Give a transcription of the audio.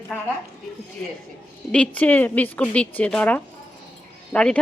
দিচ্ছে, বিস্কুট দিচ্ছে, দাঁড়া, দাঁড়িয়ে।